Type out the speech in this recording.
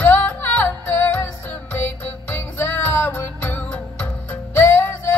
Don't underestimate the things that I would do. There's